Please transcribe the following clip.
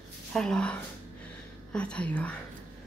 Hello. Ah, there you are.